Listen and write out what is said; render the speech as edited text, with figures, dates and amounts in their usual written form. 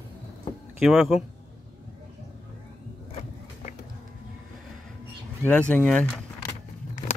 Aquí abajo la señal.